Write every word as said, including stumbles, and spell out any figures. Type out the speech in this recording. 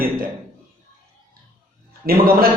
ನಿಮ್ಮ ಗಮನ.